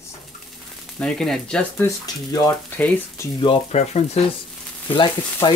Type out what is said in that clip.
Now you can adjust this to your taste, to your preferences. If you like it spicy,